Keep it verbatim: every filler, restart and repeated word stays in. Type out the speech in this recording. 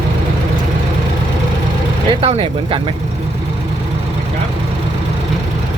เอ๊ะเต้าแหนบเหมือนกันไหม ครับ